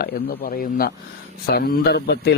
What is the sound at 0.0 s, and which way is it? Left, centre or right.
Speech, left.